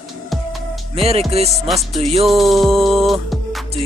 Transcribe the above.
Merry Christmas to you.